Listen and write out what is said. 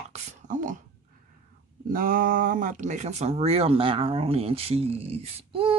I'm about to make him some real macaroni and cheese.